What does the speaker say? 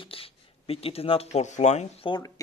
It is not for flying, for.